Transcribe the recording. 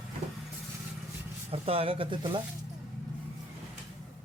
ಅರ್ಥ ಆಗಕತ್ತೈತಲ್ಲ?